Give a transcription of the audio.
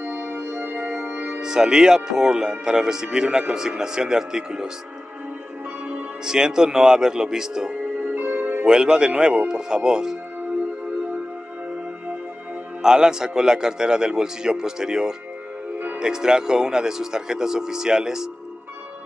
Salí a Portland para recibir una consignación de artículos. Siento no haberlo visto. Vuelva de nuevo, por favor. Alan sacó la cartera del bolsillo posterior, extrajo una de sus tarjetas oficiales.